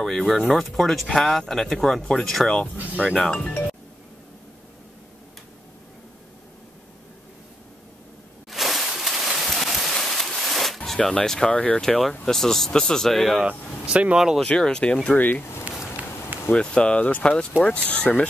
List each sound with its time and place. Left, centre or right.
0.3 s speech: centre
2.7 s speech: right
3.3 s speech: left
8.5 s a sound: centre
11.0 s speech: centre
13.4 s speech: right
14.1 s speech: centre
14.4 s speech: centre
15.0 s speech: left
15.7 s a sound: right
16.5 s speech: left